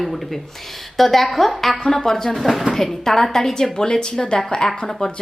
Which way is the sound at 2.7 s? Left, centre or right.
Centre.